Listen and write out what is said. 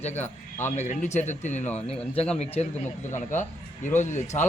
నిజంగా ఆమె రెండు చేతులెత్తి నేను నిజంగా మీకు చేతులతో మొక్కుతున్నాను కనుక ఈరోజు చాలా.